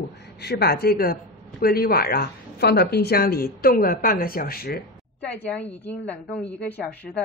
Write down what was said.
是把这个玻璃碗啊放到冰箱里冻了半个小时，再将已经冷冻1个小时的。